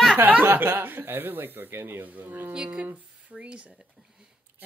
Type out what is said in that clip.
I haven't liked like any of them. You could freeze it.